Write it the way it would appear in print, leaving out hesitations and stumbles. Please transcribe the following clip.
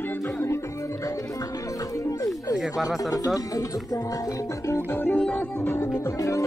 देखे पारा सर सब।